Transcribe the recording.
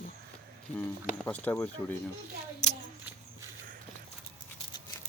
ഫസ്റ്റാ പൊരിച്ചുകൂടിനു.